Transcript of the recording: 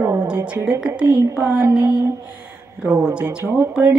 रोज छिड़कती पानी। रोज झोपड़ी।